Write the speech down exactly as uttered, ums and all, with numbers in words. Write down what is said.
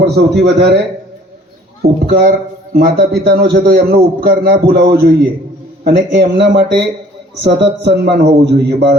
પર સૌથી વધારે ઉપકાર માતા પિતાનો છે, તો એમનો ઉપકાર ના ભૂલાવો જોઈએ અને એમના માટે સતત સન્માન હોવું જોઈએ બાળક.